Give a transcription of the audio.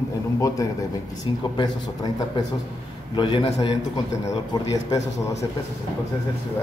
En un bote de 25 pesos o 30 pesos, lo llenas allá en tu contenedor por 10 pesos o 12 pesos. Entonces el ciudadano